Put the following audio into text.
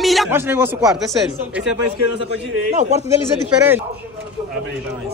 Mostra aí o vosso quarto, é sério. Esse é pra esquerda, esse é pra direita. Não, o quarto deles é diferente. Abre aí pra nós.